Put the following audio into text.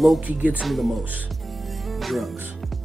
Low-key gets me the most. Drugs.